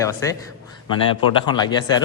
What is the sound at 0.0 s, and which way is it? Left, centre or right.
Speech, centre.